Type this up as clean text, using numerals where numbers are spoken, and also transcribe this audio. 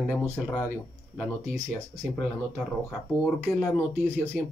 Prendemos el radio, las noticias, siempre la nota roja. ¿Por qué las noticias siempre?